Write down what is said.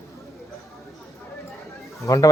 ঘন্টা।